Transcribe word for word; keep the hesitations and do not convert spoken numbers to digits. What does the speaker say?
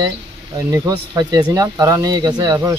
নিখোঁজ পাইতেছি না, তারা নিয়ে গেছে। এরপর।